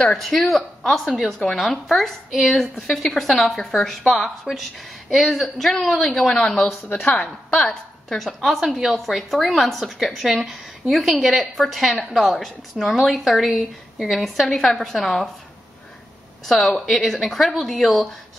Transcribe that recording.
There are two awesome deals going on. First is the 50% off your first box, which is generally going on most of the time, but there's an awesome deal for a 3-month subscription. You can get it for $10. It's normally $30. You're getting 75% off. So it is an incredible deal.